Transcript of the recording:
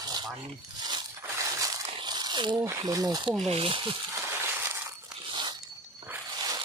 โอ้ ใบไม้คลุมไว้อยู่